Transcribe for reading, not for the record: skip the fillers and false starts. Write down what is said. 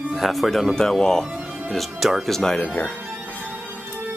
Halfway done with that wall. It is dark as night in here.